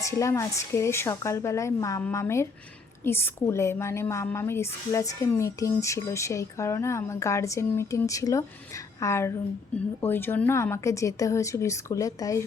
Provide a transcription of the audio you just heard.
ছিলাম আজকে সকালবেলায় মাম্মামের স্কুলে, মানে মাম্মামের স্কুলে আজকে মিটিং ছিল, সেই কারণে আমার গার্জেন মিটিং ছিল, আর ওই জন্য আমাকে যেতে হয়েছিল স্কুলে। তাই।